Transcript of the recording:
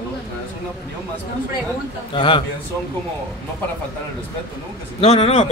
Es una opinión más personal. Preguntas. Ajá. También son como, no para faltar el respeto nunca. Sino No, no, no.